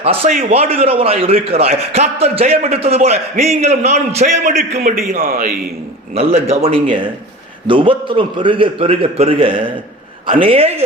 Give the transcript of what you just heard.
அசைவாடுகிறவராய் இருக்கிறார். கர்த்தர் ஜெயம் எடுத்தது போல நீங்களும் நானும் ஜெயம் எடுக்கும்படியாய். நல்ல கவனிங்க, இந்த உபத்திரம் பெருக பெருக பெருக அநேக.